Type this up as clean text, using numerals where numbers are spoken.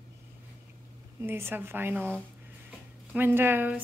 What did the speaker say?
And these have vinyl windows.